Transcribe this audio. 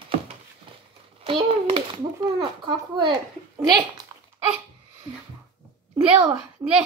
Еве ви, буквално, какво е. Гле! Гле ова, гле.